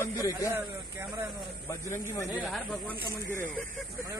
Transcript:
मंदिर है क्या? कैमरा बजरंगी मंदिर। हर भगवान का मंदिर है वो।